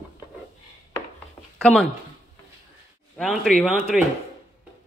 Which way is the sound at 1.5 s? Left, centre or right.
Centre.